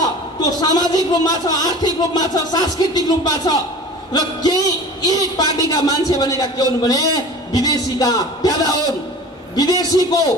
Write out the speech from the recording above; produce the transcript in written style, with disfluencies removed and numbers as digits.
त्यो सामाजिक रूपमा छ, आर्थिक रूपमा छ, सांस्कृतिक रूपमा छ। र केही यी पार्टीका मान्छे भनेका के हुन् भने विदेशीका प्यादा हुन्, विदेशीको।